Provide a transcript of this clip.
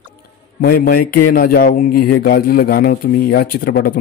मैं मैके ना जाऊंगी हे गाजलेलं गाणं तुम्ही या चित्रपटातून.